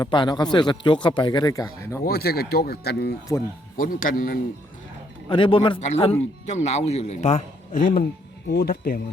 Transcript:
ป้าเนาะ เขาเสื้อกระจกเข้าไปก็ได้กลางเลยเนาะ โอ้ ใส่กระจกกัน ฝน ฝนกันนั่น อันนี้บ่มัน กันลมยามหนาวอยู่เลย ป้า อันนี้มัน โอ้ ดัดแปลงมา